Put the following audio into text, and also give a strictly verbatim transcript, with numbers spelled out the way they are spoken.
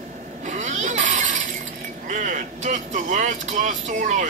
Man, that's the last glass sword I